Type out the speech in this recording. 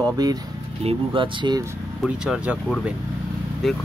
টবের লেবু গাছের পরিচর্যা করবেন। দেখুন।